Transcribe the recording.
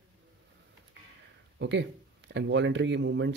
Okay, and voluntary movements.